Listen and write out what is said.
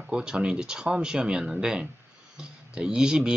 저는 이제 처음 시험이었는데, 자, 22.